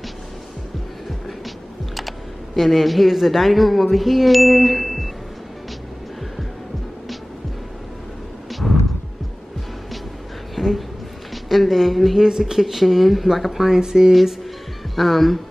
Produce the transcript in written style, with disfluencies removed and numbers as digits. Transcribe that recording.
And then here's the dining room over here. Okay. And then here's the kitchen, black appliances.